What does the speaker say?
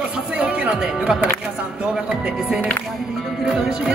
撮影 OK なんで、よかったら皆さん動画撮って SNS に上げていただけると嬉しいです。